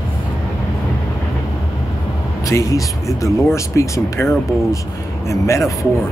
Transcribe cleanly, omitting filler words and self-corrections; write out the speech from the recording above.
See, the Lord speaks in parables and metaphor.